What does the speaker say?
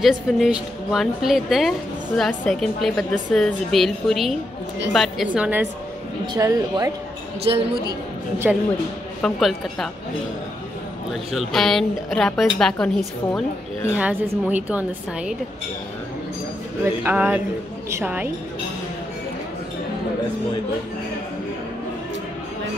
Just finished one plate there. This is our second plate, but this is Bhelpuri, but it's known as Jal what? Jalmuri. Jalmuri from Kolkata. Yeah. Like Jalpuri. And rapper is back on his phone. Yeah. He has his mojito on the side. Yeah. With our chai. The best mojito.